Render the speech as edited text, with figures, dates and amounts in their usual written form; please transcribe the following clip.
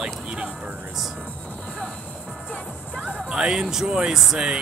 Like eating burgers. I enjoy saying.